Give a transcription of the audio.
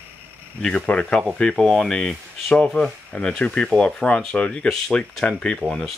You could put a couple people on the sofa and then two people up front, so you could sleep 10 people in this.